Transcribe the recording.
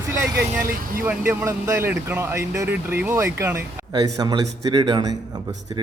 മനസ്സിലായി കഴിഞ്ഞാൽ ഈ വണ്ടി നമ്മൾ എന്തായാലും എടുക്കണം. അതിന്റെ ഒരു ഡ്രീം ബൈക്കാണ്. നമ്മൾ ഇസ്തിരി ഇടാണ്. അപ്പോൾ ഇസ്തിരി.